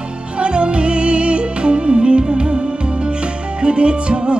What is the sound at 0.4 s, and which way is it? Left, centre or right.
Music, right.